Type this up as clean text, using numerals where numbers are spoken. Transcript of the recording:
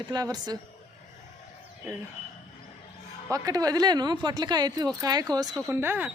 Flowers ఒక్కటి వదిలేను, పొట్లకాయ అయితే ఒక కాయ కోసుకోకుండా.